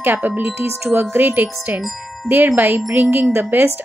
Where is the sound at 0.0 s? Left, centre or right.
Right.